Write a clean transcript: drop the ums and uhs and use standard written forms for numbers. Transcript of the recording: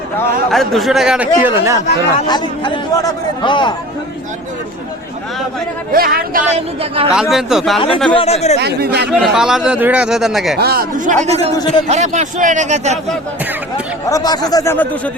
আরে 200 টাকা কি হলো না? পালবেন তো, পালবেন না? পালার জন্য 200 টাকা ধরে দেন নাকি? আরে 500 টাকা। ওরা 500 চাইছে, আমরা 200।